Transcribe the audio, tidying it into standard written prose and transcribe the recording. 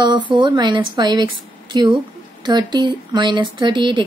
Power 4 minus 5x cube 30 minus 38.